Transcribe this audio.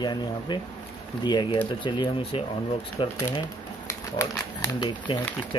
यहाँ पे दिया गया। तो चलिए हम इसे अनबॉक्स करते हैं और देखते हैं किस।